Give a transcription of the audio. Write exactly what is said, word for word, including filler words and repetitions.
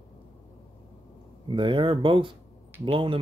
They are both blown.